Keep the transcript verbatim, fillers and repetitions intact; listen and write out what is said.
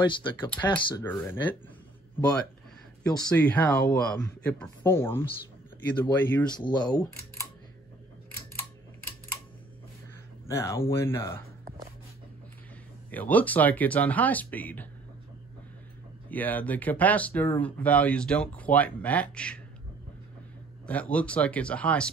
Place the capacitor in it, but you'll see how um, it performs. Either way, here's low. Now, when uh, it looks like it's on high speed. Yeah, the capacitor values don't quite match. That looks like it's a high speed.